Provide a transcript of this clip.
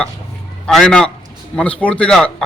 ఆయన మనస్ఫూర్తిగా.